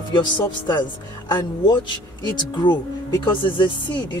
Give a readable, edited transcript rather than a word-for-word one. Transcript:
Your substance and watch it grow, because it's a seed.